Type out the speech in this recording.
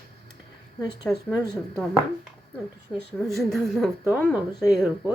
Ну що ж, ми вже вдома. Ну, точніше, ми вже давно вдома, вже і роботу.